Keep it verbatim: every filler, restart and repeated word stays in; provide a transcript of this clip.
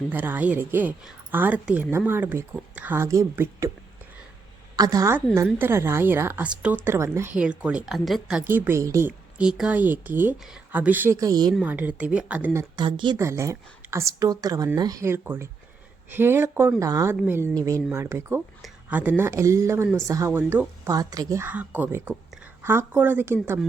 ರಾಯರಿಗೆ ಆರತಿಯನ್ನು ಮಾಡಬೇಕು. ಹಾಗೆ ಬಿಟ್ಟು ಅದಾದ ನಂತರ ರಾಯರ ಅಷ್ಟೋತ್ತರವನ್ನು ಹೇಳ್ಕೊಳ್ಳಿ. ಅಂದರೆ ತೆಗಿಬೇಡಿ. ಏಕಾಏಕಿ ಅಭಿಷೇಕ ಏನು ಮಾಡಿರ್ತೀವಿ ಅದನ್ನು ತೆಗಿದಲೇ ಅಷ್ಟೋತ್ತರವನ್ನು ಹೇಳ್ಕೊಳ್ಳಿ. ಹೇಳ್ಕೊಂಡಾದ್ಮೇಲೆ ನೀವೇನು ಮಾಡಬೇಕು, ಅದನ್ನು ಎಲ್ಲವನ್ನು ಸಹ ಒಂದು ಪಾತ್ರೆಗೆ ಹಾಕ್ಕೋಬೇಕು. ಹಾಕ್ಕೊಳ್ಳೋದಕ್ಕಿಂತ.